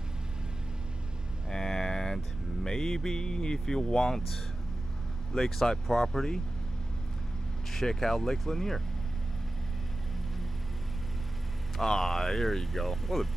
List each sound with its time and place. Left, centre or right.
1.5 s a sound: centre
3.5 s speech: centre
5.3 s speech: centre
7.7 s speech: centre
11.7 s speech: centre